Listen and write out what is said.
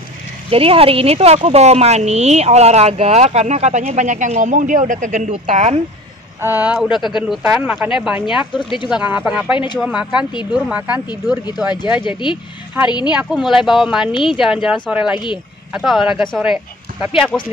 Jadi hari ini tuh aku bawa Mani olahraga karena katanya banyak yang ngomong dia udah kegendutan. Udah kegendutan, makannya banyak, terus dia juga nggak ngapa-ngapain, dia cuma makan, tidur, makan, tidur gitu aja. Jadi hari ini aku mulai bawa Mani jalan-jalan sore lagi atau olahraga sore. Tapi aku sendiri.